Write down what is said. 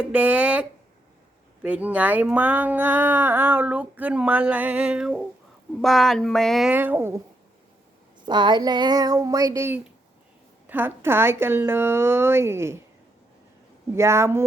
ด็กๆ เป็นไงมั่งอ่ะอ้าวลุกขึ้นมาแล้ว บ้านแมว สายแล้วไม่ได้ ทักทายกันเลย อย่ามั